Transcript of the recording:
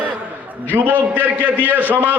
যুবকদেরকে দিয়ে সমাজ।